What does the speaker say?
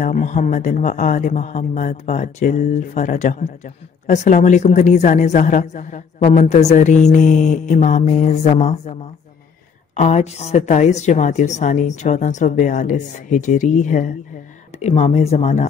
मुहम्मद व आल मुहम्मद वअज्जिल फ़रजहुम। अस्सलाम वालेकुम कनीज़ान ज़हरा व मुंतज़रीन इमाम ज़मा। आज 27 जमाती सानी 1442 हिजरी है। इमाम ज़माना।